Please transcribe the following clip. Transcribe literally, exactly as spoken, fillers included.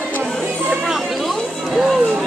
They're from blue?